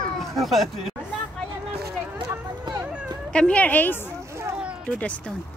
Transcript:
Come here, Ace. Do the stone.